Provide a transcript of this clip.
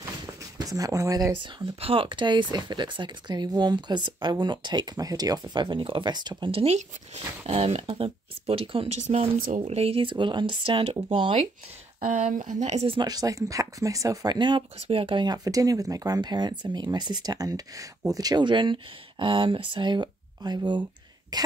So I might want to wear those on the park days if it looks like it's going to be warm, because I will not take my hoodie off if I've only got a vest top underneath. Other body conscious mums or ladies will understand why. And that is as much as I can pack for myself right now, because we are going out for dinner with my grandparents and meeting my sister and all the children. So I will